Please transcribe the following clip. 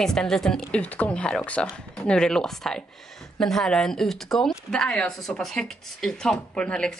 Finns det en liten utgång här också. Nu är det låst här. Men här är en utgång. Det är ju alltså så pass högt i tak på den här.